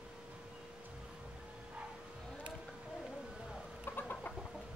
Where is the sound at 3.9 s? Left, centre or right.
Left.